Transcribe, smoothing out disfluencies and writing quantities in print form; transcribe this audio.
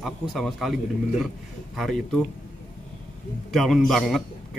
Aku sama sekali bener-bener hari itu down banget.